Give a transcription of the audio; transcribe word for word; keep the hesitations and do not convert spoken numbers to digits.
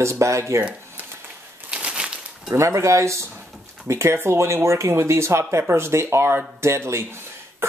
This bag here. Remember guys, be careful when you're working with these hot peppers. They are deadly.